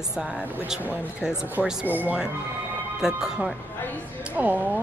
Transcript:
Decide which one, because of course we'll want the cart. Oh.